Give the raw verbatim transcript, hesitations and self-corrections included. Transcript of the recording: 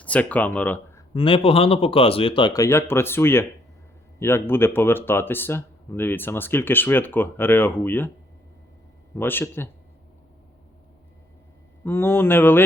Ця камера непогано показує. Так, а як працює, як буде повертатися? Дивіться, наскільки швидко реагує. Бачите? Ну, невеличкий.